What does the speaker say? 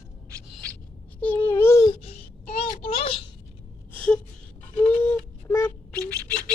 Ini mati.